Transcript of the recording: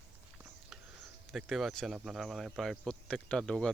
দেখতে পাচ্ছেন আপনারা, মানে প্রায় প্রত্যেকটা ডোগা।